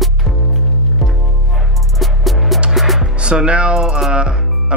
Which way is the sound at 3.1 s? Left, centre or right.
Right.